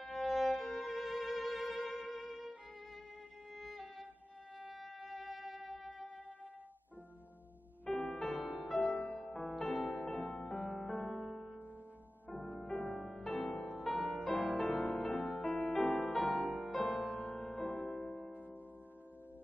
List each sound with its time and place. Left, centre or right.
0.0 s music: centre
3.5 s music: centre
4.6 s wind instrument: centre
4.8 s wind instrument: centre
7.9 s music: centre
10.5 s music: centre